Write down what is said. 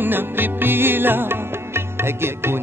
පිපිලා ඇගේ.